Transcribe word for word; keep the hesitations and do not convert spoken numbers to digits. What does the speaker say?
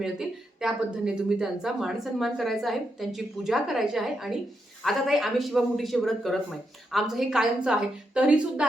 मिळतील त्या पद्धतीने तुम्ही त्यांचा मान सन्मान करायचा आहे, त्यांची पूजा करायची आहे. आणि आता ताई, आम्ही शिवमुठीचे व्रत करत नाही, आमचं हे कायमचं आहे, तरी सुद्धा.